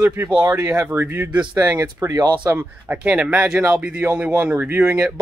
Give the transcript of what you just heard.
Other people already have reviewed this thing. It's pretty awesome. I can't imagine I'll be the only one reviewing it.